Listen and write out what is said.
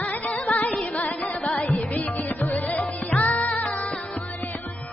भाई मन भाई भीगी सुरतिया।